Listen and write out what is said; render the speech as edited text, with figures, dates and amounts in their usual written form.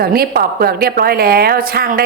เปลือกนี่ปอกเปลือกเรียบร้อยแล้วช่างได้